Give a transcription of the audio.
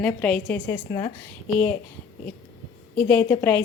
Fry చేసేసిన. ఇదైతే fry.